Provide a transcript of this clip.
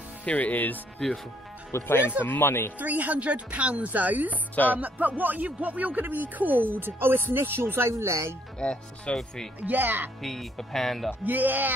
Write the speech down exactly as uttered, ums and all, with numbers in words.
Here it is. Beautiful. We're playing for money. three hundred pounds those. So, um, but what are you? What we all going to be called? Oh, it's initials only. S for Sophie. Yeah. P for Panda. Yeah.